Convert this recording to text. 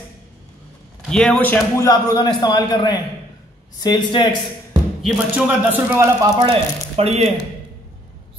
ये है वो शैम्पू जो आप रोजाना इस्तेमाल कर रहे हैं। सेल्स टैक्स, ये बच्चों का 10 रुपये वाला पापड़ है, पढ़िए।